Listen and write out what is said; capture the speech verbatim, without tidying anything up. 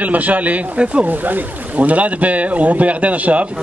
אל-משאלי. איפה הוא? הוא נולד ב... הוא בירדן עכשיו.